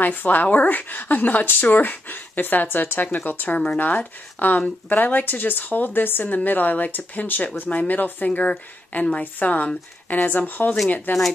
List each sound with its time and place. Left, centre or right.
0.0 s speech: left
3.5 s speech: left